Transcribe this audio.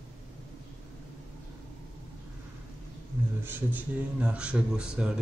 نوشته چی؟ نقشه گسترده.